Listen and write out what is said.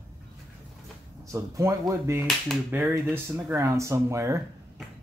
So the point would be to bury this in the ground somewhere.